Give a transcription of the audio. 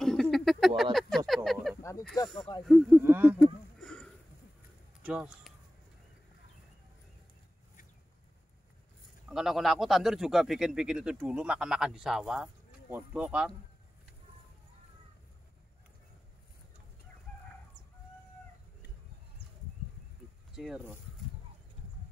Wala jos to. Tani jos pokoke iki. Jos. Karena aku tandur juga bikin-bikin itu dulu, makan-makan di sawah. Bodoh kan. Kicir.